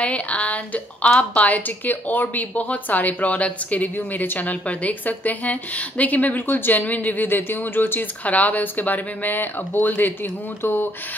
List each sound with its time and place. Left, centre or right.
0.0 s a woman's voice: left